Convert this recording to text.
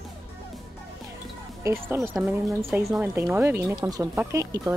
Esto lo están vendiendo en $6.99, viene con su empaque y todo.